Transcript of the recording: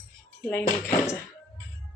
लई नाही खायचं.